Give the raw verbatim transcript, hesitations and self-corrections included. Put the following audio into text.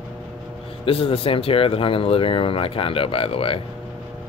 This is the same tiara that hung in the living room in my condo, by the way.